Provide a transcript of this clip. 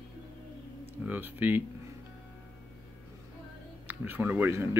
Those feet. I just wonder what he's going to do.